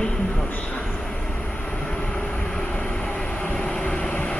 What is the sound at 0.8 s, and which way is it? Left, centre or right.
Vehicle, centre.